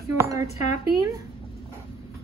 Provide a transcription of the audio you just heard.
You're tapping.